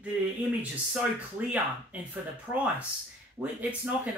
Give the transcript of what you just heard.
The image is so clear, and for the price, it's knocking